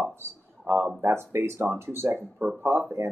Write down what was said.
Puffs. That's based on 2 seconds per puff and